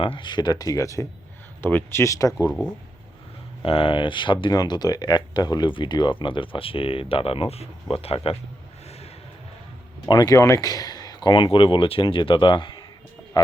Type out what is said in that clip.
সেটা ঠিক আছে, তবে চেষ্টা করব 7 দিনে অন্তত একটা হলেও ভিডিও আপনাদের পাশে দাঁড়ানোর বা থাকার। অনেকে অনেক কমেন্ট করে বলেছেন যে দাদা।